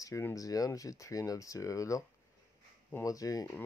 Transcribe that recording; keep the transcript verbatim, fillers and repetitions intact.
مزيان وتيتفينا بسهولة وما.